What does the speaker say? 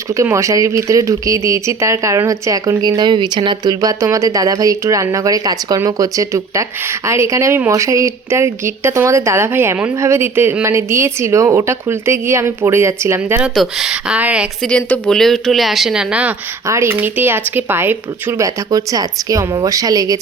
মশারির ভিতরে ঢুকিয়ে দিয়েছি, তার কারণ হচ্ছে এখন কিন্তু আমি বিছানা তুলবো। আর তোমাদের দাদাভাই একটু রান্নাঘরে কাজকর্ম করছে টুকটাক। আর এখানে আমি মশারিটার গিটটা তোমাদের দাদাভাই এমনভাবে দিতে মানে দিয়েছিল, ওটা খুলতে গিয়ে আমি পড়ে যাচ্ছিলাম জানো তো। আর অ্যাক্সিডেন্ট তো বলে টলে আসে না না। আর এমনিতেই আজকে পায়ে প্রচুর ব্যথা করছে, আজকে অমাবস্যা লেগেছে।